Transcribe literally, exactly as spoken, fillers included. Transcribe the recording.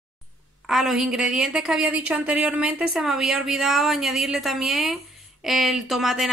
A los ingredientes que había dicho anteriormente se me había olvidado añadirle también el tomate.